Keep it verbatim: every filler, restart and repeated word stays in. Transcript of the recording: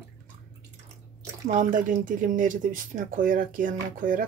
Mandalin dilimleri de üstüne koyarak, yanına koyarak.